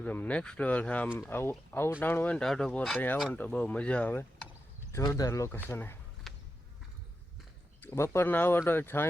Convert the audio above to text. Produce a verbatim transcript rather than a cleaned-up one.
એકદમ next level છે. આમ આવું આવું ટાણું હોય ને ટાઢો પોર ત્યાં આવો ને તો બહુ મજા આવે. જોરદાર લોકેશન છે. બપોરના આવો તો છાંય.